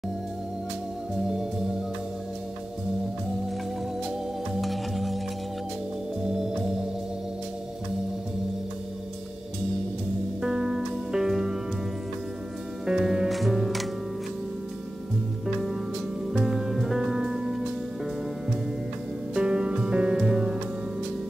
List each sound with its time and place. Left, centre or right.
4.6 s organ: centre
10.4 s music: centre
12.8 s music: centre
13.3 s music: centre
16.3 s music: centre
19.3 s music: centre